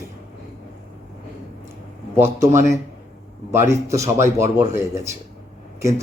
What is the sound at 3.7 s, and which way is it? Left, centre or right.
A man's voice, centre.